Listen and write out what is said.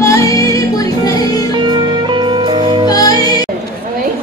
Foi por inteiro. Foi.